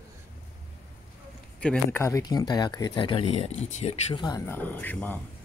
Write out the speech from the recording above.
这边是咖啡厅，大家可以在这里一起吃饭呢，什么？